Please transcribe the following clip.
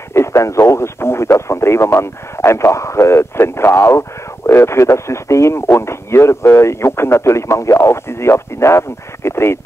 Ist ein solches Buch wie das von Drewermann einfach zentral für das System. Und hier jucken natürlich manche auf, die sich auf die Nerven getreten.